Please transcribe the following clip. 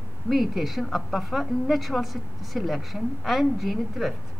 Mutation الطفرة، natural selection and gene drift.